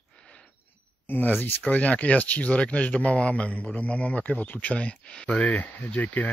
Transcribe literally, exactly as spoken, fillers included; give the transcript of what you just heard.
nezískali nějaký hezčí vzorek, než doma máme, bo doma mám taky otlučený. Tady je Jakey.